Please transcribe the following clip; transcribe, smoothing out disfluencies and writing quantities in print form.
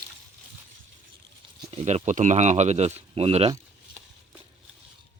এবার প্রথম ভাঙা হবে দোষ বন্ধুরা।